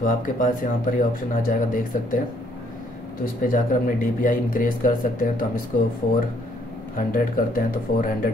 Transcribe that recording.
तो आपके पास यहाँ पर ये ऑप्शन आ जाएगा, देख सकते हैं। तो इस पर जाकर अपने DPI increase कर सकते हैं। तो हम इसको 400 करते हैं तो 400।